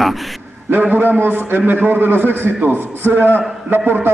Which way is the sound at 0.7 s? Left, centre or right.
Right.